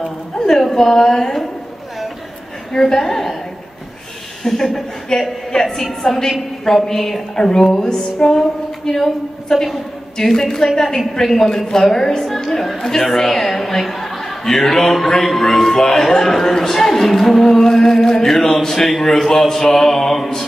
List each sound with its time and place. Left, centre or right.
0.5 s a woman's voice: centre
2.7 s a man's voice: centre
4.4 s a man's voice: centre
7.3 s music: centre
9.5 s a man's voice: centre